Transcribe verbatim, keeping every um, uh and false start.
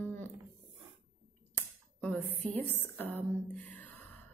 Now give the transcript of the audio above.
Fifth, um,